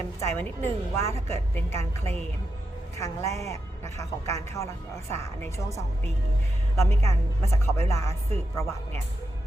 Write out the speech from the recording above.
ใจไว้นิดนึงว่าถ้าเกิดเป็นการเคลมครั้งแรกนะคะของการเข้ารักษาในช่วง 2 ปี เรามีการบริษัทขอเวลาสืบประวัติเนี่ย